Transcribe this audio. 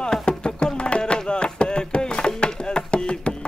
Ka kormeeradaase KDSTV.